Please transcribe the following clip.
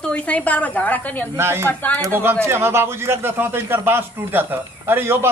तो ऐसा ही बार बार झगड़ा करनी, हम परेशान नहीं, एगो गमछी हमार बाबूजी रख देता तो इनकर बांस टूट जाता। अरे यो।